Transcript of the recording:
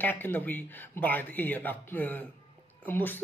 Taken away by the air of.